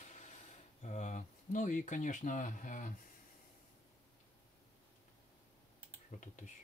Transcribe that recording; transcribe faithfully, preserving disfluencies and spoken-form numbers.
Ну и, конечно, что тут еще?